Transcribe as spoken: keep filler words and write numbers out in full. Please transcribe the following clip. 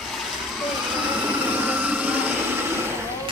(no speech)